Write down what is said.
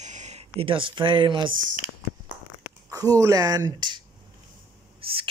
It was very much cool and.